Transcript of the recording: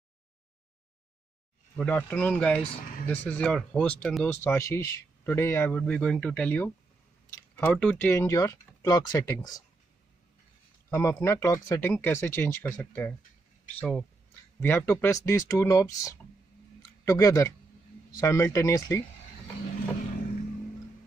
Good afternoon guys, this is your host and host Ashish. Today I would be going to tell you how to change your clock settings. हम अपना clock setting कैसे change कर सकते हैं। So we have to press these two knobs together simultaneously.